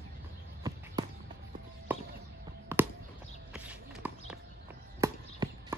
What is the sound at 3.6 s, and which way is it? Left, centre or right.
Horse, centre.